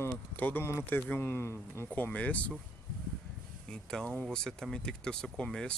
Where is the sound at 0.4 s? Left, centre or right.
Left.